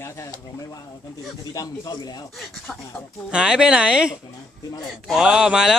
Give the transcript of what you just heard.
แล้วใช่ผมไม่ว่าเอาสีดำผมชอบอยู่แล้ว หายไปไหน ตกนะซื้อมาเลย อ๋อมาแล้ว